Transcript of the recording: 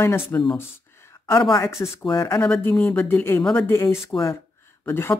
Minus بالنص 4 x square. أنا بدي مين؟ بدي ال a، ما بدي a square، بدي أحط.